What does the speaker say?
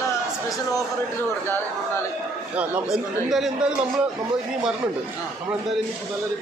Special offer ഇട്ടിട്ട് കൊടുക്കാം വന്നാൽ. എന്തായാലും നമ്മൾ ഇനി വരണുണ്ട്. നമ്മളെന്തായാലും ഇനി നല്ലൊരു.